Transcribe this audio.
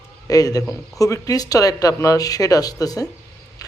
এই যে দেখুন, খুবই ক্রিস্টাল একটা আপনার শেড আসতেছে।